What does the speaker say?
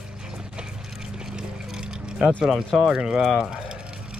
That's what I'm talking about.